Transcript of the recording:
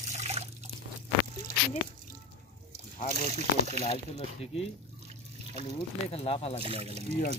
ভাগবতী করছে লাল ছিল ঠিকই, খালি উঠলে খালি লাফালাফি লাগে।